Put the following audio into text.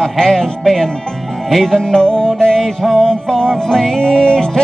Has been. He's a no days home for fleas.